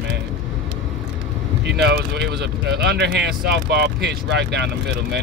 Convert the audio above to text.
Man. You know, it was an underhand softball pitch right down the middle, man.